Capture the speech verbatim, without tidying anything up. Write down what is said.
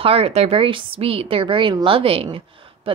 Heart. They're very sweet. They're very loving. But